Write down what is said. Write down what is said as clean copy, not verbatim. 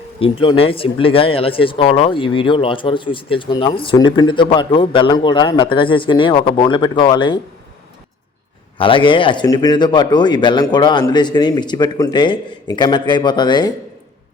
ఇంట్లోనే సింపుల్గా ఎలా చేసుకోవాలో ఈ వీడియో లాస్ట్ వరకు చూసి తెలుసుకుందాం. సున్నిపిండితో పాటు బెల్లం కూడా మెత్తగా చేసుకుని ఒక బౌల్లో పెట్టుకోవాలి. అలాగే ఆ సున్నిపిండితో పాటు ఈ బెల్లం కూడా అందులో వేసుకుని మిక్సీ పెట్టుకుంటే ఇంకా మెత్తగా అయిపోతుంది.